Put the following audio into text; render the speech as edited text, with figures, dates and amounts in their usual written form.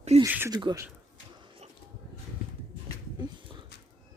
Bin Stuttgart.